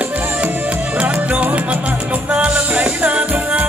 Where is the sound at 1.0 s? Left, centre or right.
Right.